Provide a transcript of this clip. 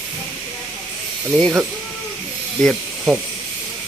อันนี้คือ เบส6